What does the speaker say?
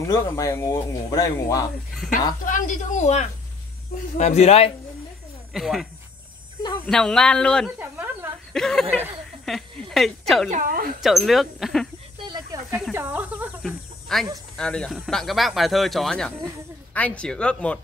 Nước là mày ngủ vào đây ngủ à? Hả? Chỗ ăn chứ chỗ ngủ à? Làm gì đây? Nằm ngoan luôn. Chả mát mà. Trộn nước. Đây là kiểu canh chó. Anh à đây nhỉ, tặng các bác bài thơ chó nhỉ. Anh chỉ ước một.